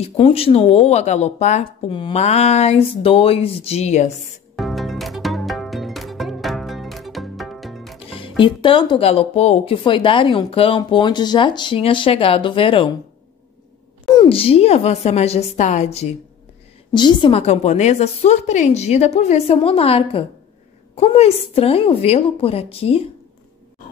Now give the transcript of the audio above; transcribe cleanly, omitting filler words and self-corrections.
E continuou a galopar por mais 2 dias. E tanto galopou que foi dar em um campo onde já tinha chegado o verão. Bom dia, Vossa Majestade, disse uma camponesa surpreendida por ver seu monarca. Como é estranho vê-lo por aqui.